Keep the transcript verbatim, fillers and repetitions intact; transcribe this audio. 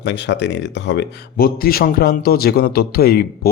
আপনাকে সাথে নিয়ে যেতে হবে। ভর্তি সংক্রান্ত যে কোনো তথ্য এই।